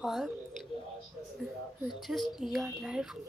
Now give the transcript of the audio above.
All, which is ER life.